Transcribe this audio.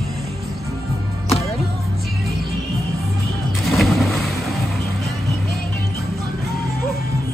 All right, ready?